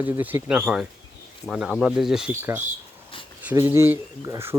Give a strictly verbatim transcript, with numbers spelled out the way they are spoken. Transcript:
যদি ঠিক না হয়, মানে আমাদের যে শিক্ষা সেটা যদি।